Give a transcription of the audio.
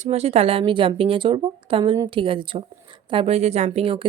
মাসি তাহলে আমি জাম্পিংয়ে চড়বো। তো আমি বললাম ঠিক আছে চ। তারপরে যে জাম্পিংয়ে ওকে।